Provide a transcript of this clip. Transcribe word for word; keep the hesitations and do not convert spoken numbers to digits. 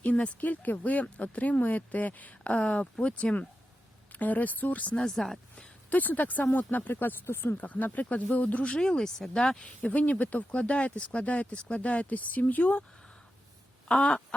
І наскільки ви отримуєте е, потім ресурс назад. Точно так само, от, наприклад, в стосунках. Наприклад, ви одружилися, да, і ви нібито вкладаєтесь, вкладаєтесь, вкладаєтесь в сім'ю, а